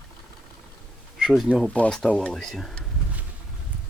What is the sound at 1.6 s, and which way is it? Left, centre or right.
Speech, left.